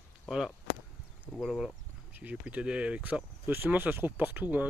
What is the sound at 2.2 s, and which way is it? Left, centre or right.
Speech, centre.